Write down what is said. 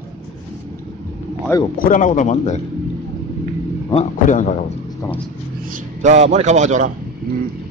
아이고, 코리안하고 닮았는데. 어? 코리안 가고 닮았어. 자, 머리 가방 가져와라.